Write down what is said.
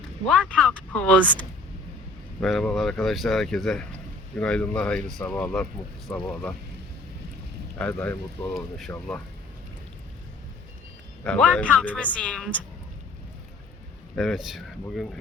Workout paused. Merhabalar arkadaşlar, herkese. Günaydınlar, hayırlı sabahlar, mutlu sabahlar. Her daim mutlu olalım inşallah. Her daim Workout gülelim. Resumed. Evet, bugün.